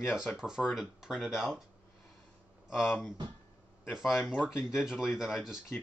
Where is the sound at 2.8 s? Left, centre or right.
Left.